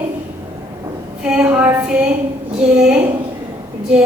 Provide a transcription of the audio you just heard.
F harfi, G, G.